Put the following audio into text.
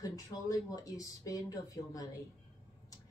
Controlling what you spend of your money.